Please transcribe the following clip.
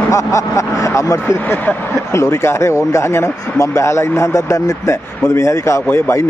අම්මට ලොරි කාරේ ඕන් ගහන් යනවා. මං බහැලා ඉන්න හන්දක් දන්නෙත් නෑ. මොකද මේ හරි කොහේ බහින්න.